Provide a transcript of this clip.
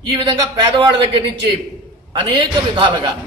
ఈ విధంగా పేదవాళ్ళ దగ్గర నుంచి అనేక విధాలుగా.